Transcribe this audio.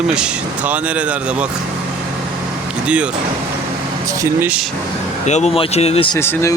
Ta nerelerde bak. Gidiyor. Dikilmiş. Ya bu makinenin sesini.